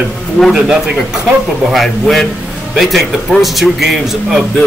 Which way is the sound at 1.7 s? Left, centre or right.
Centre.